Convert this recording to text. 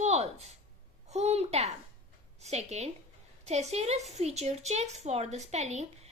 False. Home tab. Second, Thesaurus feature checks for the spelling.